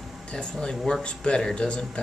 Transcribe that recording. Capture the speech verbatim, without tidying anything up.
Definitely works better, doesn't